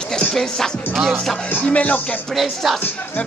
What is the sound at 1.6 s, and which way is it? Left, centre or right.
Speech, left.